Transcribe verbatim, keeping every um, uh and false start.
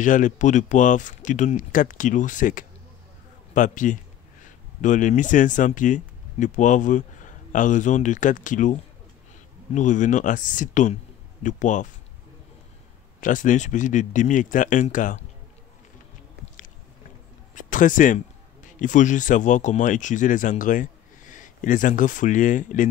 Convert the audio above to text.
Déjà les pots de poivre qui donnent quatre kilos sec par pied. Donc les mille cinq cents pieds de poivre à raison de quatre kilos, nous revenons à six tonnes de poivre. Ça, c'est une superficie de demi-hectare, un quart. C'est très simple. Il faut juste savoir comment utiliser les engrais et les engrais foliaires, les